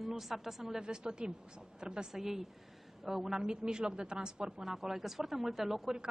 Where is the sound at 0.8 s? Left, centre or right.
Right.